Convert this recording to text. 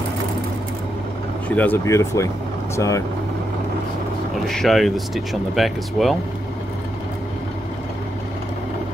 She does it beautifully. So I'll just show you the stitch on the back as well.